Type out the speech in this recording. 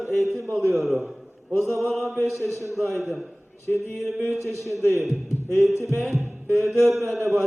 Eğitim alıyorum. O zaman 15 yaşındaydım. Şimdi 23 yaşındayım. Eğitime Feride öğretmenle.